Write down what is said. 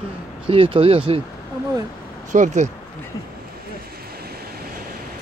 Sí, estos días sí. Vamos a ver. Suerte.